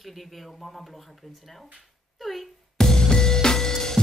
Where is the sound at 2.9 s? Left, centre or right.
Left.